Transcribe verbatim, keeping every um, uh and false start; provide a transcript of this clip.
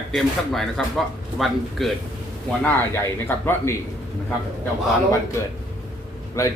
เตรียมสักหน่อยนะครับเพราะวันเกิดหัวหน้าใหญ่นะครับเพราะนี่นะครับเจ้าของวันเกิด เลย